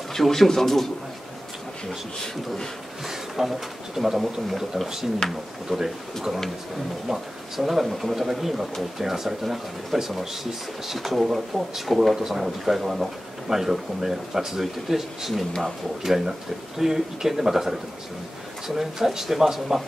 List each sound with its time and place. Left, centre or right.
0.1 s a man's voice: centre
3.1 s speech: centre
5.2 s a man's voice: centre
7.1 s speech: centre
18.8 s speech: centre